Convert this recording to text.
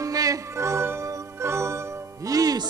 呢？咦。